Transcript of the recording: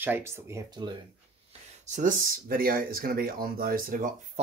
Shapes that we have to learn. So this video is going to be on those that have got